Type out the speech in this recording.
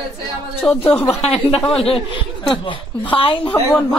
ছোট ভাই না বলে, ভাই না বোন।